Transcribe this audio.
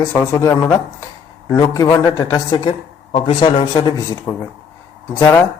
সরাসরি আপনারা লক্ষ্মী ভাণ্ডার স্ট্যাটাস চেকের অফিসিয়াল ওয়েবসাইটে ভিজিট করবেন। যারা